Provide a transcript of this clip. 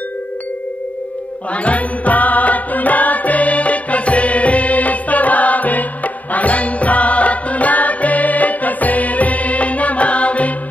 अनंता तुला ते कसे रे स्तवावे, अनंता तुला ते कसे रे नमावे.